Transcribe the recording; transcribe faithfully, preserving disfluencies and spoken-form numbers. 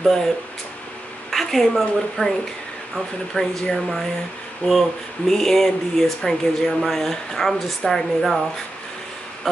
But I came up with a prank. I'm finna prank Jeremiah. Well, me and D is pranking Jeremiah. I'm just starting it off.